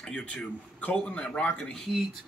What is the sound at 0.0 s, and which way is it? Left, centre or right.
Speech, centre.